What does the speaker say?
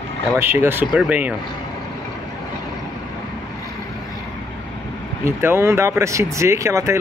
Ela chega super bem, ó. Então dá pra se dizer que ela tá